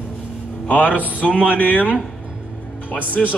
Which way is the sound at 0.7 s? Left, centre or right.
Left.